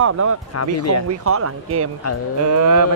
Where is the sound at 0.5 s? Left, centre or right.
Left.